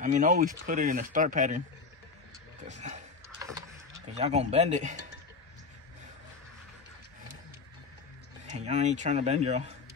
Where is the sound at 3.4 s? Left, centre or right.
Centre.